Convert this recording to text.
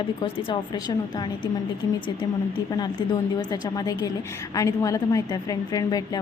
Because तिचं operation होतं आणि ती म्हणली की मीच येते म्हणून ती पण आली. ती 2 दिवस त्याच्यामध्ये गेले. आणि तुम्हाला तर माहीत आहे, फ्रेंड फ्रेंड भेटल्यावर.